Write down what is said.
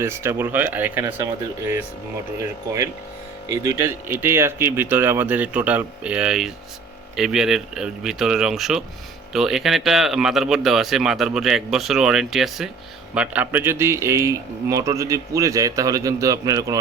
Stable হয়। আর এখানে আছে আমাদের মোটরের কয়েল, এই দুইটা, এটাই আর কি ভিতরে আমাদের টোটাল এবিআর এর ভিতরের অংশ। তো এখানে একটা মাদারবোর্ড দেওয়া আছে, মাদারবোর্ডে 1 বছরের ওয়ারেন্টি আছে। বাট আপনি যদি এই মোটর যদি পুড়ে যায় তাহলে কিন্তু আপনার কোনো